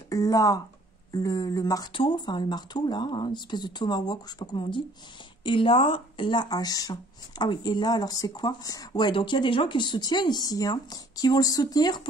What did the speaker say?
Là, le marteau, enfin le marteau là, hein, une espèce de tomahawk, je sais pas comment on dit. Et là, la hache. Ah oui, et là, alors c'est quoi? Ouais, donc il y a des gens qui le soutiennent ici, hein, qui vont le soutenir.